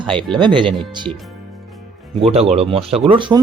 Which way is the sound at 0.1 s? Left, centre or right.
Centre.